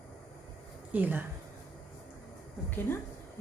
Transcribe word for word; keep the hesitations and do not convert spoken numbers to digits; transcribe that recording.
ఇలా, ఓకేనా?